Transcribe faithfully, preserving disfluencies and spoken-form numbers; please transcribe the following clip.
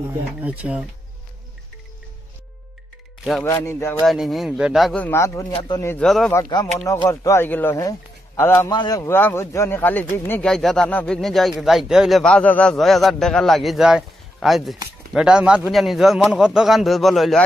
আচ্ছা। দেখবানি দেখবানি হি বেটাকুর মাত শুনিয়া তো নিজরও বাক্কা মন কষ্ট আই গেল হে। আর আমার এক ভুয়া বুঝছো নি, খালি পিকনিক গাইতে তা না, পিকনিক যাই যাইতে হইলে পাঁচ হাজার ছয় হাজার টাকা লাগি যায়। আজ বেটার মাত শুনিয়া নিজর মন কতখান দুর্বল হইল।